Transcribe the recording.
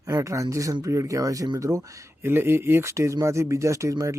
એને transition period કહેવાય છે મિત્રો. એટલે એ એક સ્ટેજમાંથી બીજા સ્ટેજમાં. એટલે.